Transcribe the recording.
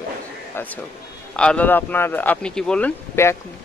আচ্ছা, আর দাদা আপনি কি বললেন প্যাক?